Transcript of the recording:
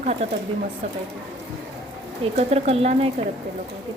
खातात अगदी मस्तपैकी. एकत्र कल्ला नाही करत ते लोक.